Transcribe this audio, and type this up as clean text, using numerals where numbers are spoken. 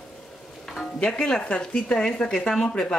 Ya que la salsita esta que estamos preparando.